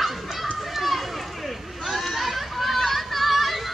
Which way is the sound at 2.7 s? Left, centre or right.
Centre.